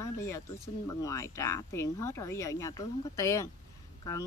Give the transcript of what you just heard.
Bây giờ tôi xin bà ngoại trả tiền hết rồi, bây giờ nhà tôi không có tiền. Còn.